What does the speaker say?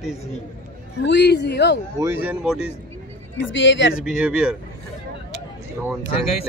Is he? Who is he? Oh. Who is and what is his behavior? His behavior. Nonsense.